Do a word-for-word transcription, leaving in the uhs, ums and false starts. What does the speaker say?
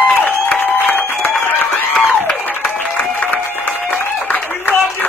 We love you.